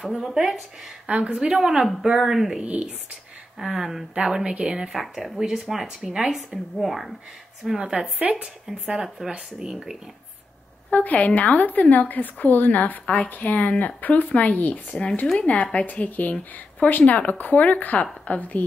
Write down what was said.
A little bit, because we don't want to burn the yeast. That would make it ineffective. We just want it to be nice and warm. So I'm going to let that sit and set up the rest of the ingredients. Okay, now that the milk has cooled enough, I can proof my yeast, and I'm doing that by portioned out a quarter cup of the